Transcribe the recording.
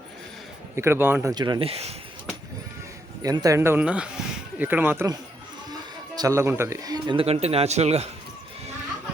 ఇక్కడ బాగుంటుంది చూడండి. ఎంత ఎండ ఉన్నా ఇక్కడ మాత్రం చల్లగా ఉంటుంది. ఎందుకంటే న్యాచురల్గా.